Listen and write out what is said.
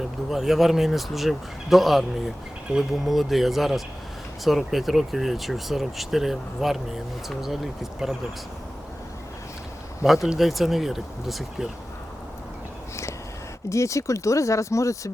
Я буду в армії. Я в армії не служив до армії, коли був молодий, а зараз 45 років я чи в 44 в армії. Ну, це взагалі якийсь парадокс. Багато людей в це не вірить до сих пір. Діячі культури зараз можуть собі.